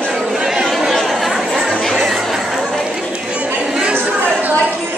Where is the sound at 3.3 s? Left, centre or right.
Right.